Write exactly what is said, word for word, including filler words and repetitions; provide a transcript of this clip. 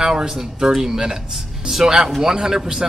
Hours and thirty minutes. So at one hundred percent.